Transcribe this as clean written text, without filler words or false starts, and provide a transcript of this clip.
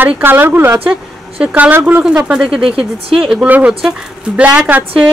আর এই কালারগুলো আছে, সেই কালারগুলো কিন্তু আপনাদেরকে দেখিয়ে দিচ্ছি। এগুলো হচ্ছে ব্ল্যাক আছে,